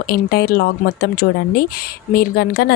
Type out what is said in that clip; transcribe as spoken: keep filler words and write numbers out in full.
Entire vlog మొత్తం చూడండి. మీరు కనుక నా.